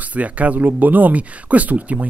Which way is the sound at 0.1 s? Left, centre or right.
Right.